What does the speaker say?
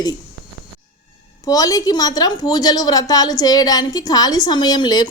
పోలీకి మాత్రం పూజలు, వ్రతాలు చేయడానికి ఖాళీ సమయం లేకుండా.